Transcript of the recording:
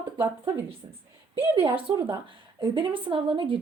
Rahatlıkla atlatabilirsiniz. Bir diğer soru da deneme sınavlarına girdiğimizde.